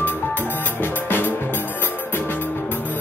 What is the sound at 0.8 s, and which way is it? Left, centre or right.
Music, left.